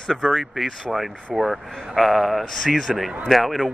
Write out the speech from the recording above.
The very baseline for seasoning. Now, in a